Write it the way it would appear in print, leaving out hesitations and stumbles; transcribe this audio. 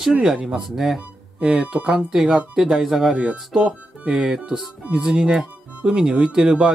種類ありますね。艦艇があって台座があるやつと、水にね、海に浮いてるバー